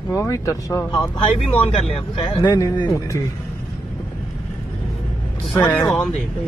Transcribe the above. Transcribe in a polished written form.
वो भी तरसा। हाँ, high beam on कर लें अब, खैर। नहीं। सारी आवाम देख।